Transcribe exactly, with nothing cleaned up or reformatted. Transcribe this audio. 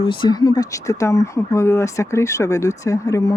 Друзі, ну бачите, там обвалилася криша, ведуться ремонт.